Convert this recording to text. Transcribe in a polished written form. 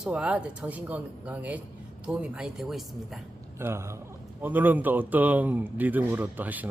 해소와 이제 정신건강에 도움이 많이 되고 있습니다. 자, 오늘은 또 어떤 리듬으로 또 하시나요?